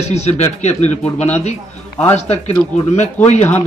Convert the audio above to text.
से बैठ के अपनी रिपोर्ट बना दी। आज तक की रिपोर्ट में कोई यहाँ।